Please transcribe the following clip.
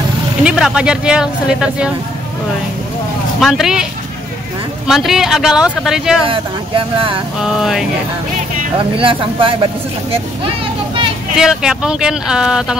Ini berapa jar, Cil? Seliter, Cil? Oh, iya. Mantri? Hah? Mantri agak lawas kah tadi, Cil? Ya, tengah jam lah. Oh, iya. Alhamdulillah sampai, batisnya sakit. Cil, kayak apa mungkin tanggapan